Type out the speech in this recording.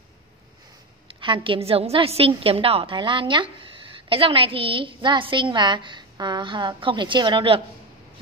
Hàng kiếm giống rất là xinh, kiếm đỏ Thái Lan nhá. Cái dòng này thì rất là xinh và không thể chê vào đâu được.